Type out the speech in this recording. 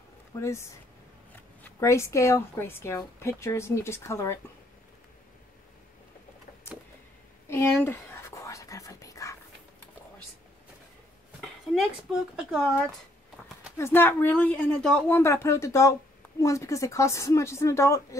What is grayscale? Grayscale pictures, and you just color it. And of course, I got it for the peacock. Of course. The next book I got is not really an adult one, but I put it with adult ones because they cost as much as an adult.